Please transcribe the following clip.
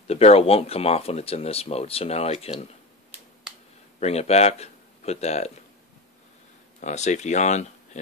The barrel won't come off when it's in this mode. So now I can bring it back, put that safety on,